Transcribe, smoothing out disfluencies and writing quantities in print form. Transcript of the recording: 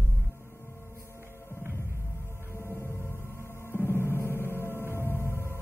(no speech)